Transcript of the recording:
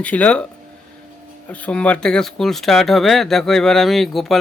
ছিল, সোমবার থেকে স্কুল স্টার্ট হবে। দেখো এবার আমি গোপাল।